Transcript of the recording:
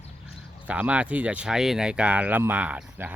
สามารถที่จะใช้ในการละหมาดนะ